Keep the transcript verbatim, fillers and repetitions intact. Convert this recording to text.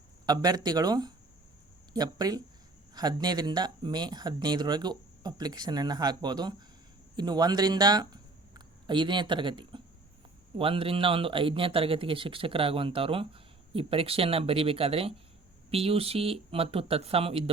ಅಭ್ಯರ್ಥಿಗಳು ಏಪ್ರಿಲ್ ಹದಿನೈದರಿಂದ ಮೇ ಹದಿನೈದರವರೆಗೂ ಅಪ್ಲಿಕೇಶನನ್ನು ಹಾಕ್ಬೋದು. ಇನ್ನು ಒಂದರಿಂದ ಐದನೇ ತರಗತಿ, ಒಂದರಿಂದ ಒಂದು ಐದನೇ ತರಗತಿಗೆ ಶಿಕ್ಷಕರಾಗುವಂಥವ್ರು ಈ ಪರೀಕ್ಷೆಯನ್ನು ಬರೀಬೇಕಾದ್ರೆ P U C ಮತ್ತು ತತ್ಸಮ ಇದ್ದ.